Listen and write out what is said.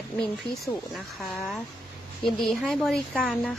มินพิสุนะคะ ยินดีให้บริการนะ